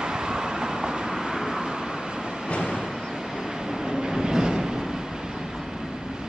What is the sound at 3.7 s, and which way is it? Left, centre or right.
Train, centre.